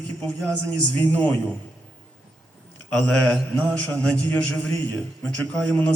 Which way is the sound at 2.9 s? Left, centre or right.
Centre.